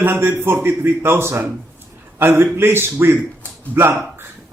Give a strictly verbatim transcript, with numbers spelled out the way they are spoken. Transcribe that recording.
hundred forty-three thousand and replace with blank.